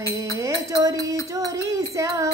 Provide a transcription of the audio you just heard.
चोरी चोरी श्याम।